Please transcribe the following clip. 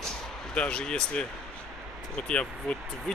Даже если вот я вот.